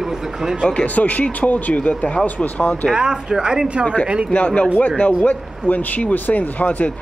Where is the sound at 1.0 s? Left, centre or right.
Left.